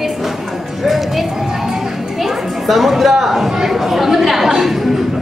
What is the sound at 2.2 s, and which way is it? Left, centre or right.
A woman's voice, centre.